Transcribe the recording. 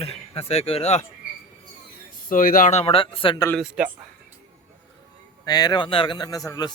Message വരുന്നത്. So ഇതാണ് നമ്മുടെ സെൻട്രൽ വിസ്റ്റ. നേരെ വന്ന് ഇറങ്ങുന്നുണ്ട് സെൻട്രൽ.